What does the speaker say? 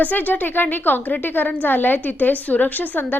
तसेच ज्या ठिकाणी काँक्रिटीकरण झालंय तिथे सुरक्षित.